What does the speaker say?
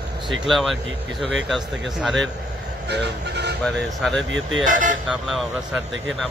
শিখলাম আর কি কৃষকের কাছ থেকে, স্যারের মানে স্যারের ইয়েতে আজকে নামলাম আমরা, স্যার দেখে।